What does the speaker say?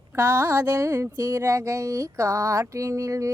காதல் சிறகை காற்றினில்.